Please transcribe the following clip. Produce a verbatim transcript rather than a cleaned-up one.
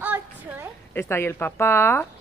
Ocho, ¿eh? Está ahí el papá.